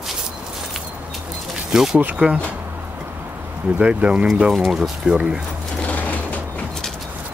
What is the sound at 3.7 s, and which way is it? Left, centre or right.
Speech, right.